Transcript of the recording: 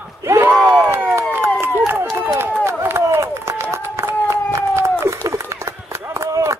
Super, super! Brawo! Brawo!